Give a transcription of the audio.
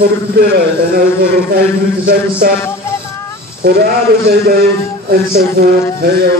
Voor de pupillen en over 5 minuten zijn we start voor de ABCD enzovoort.